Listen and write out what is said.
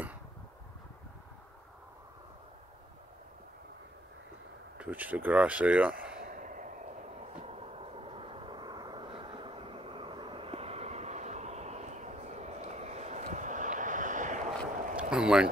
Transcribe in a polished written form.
Touch the grass here. And when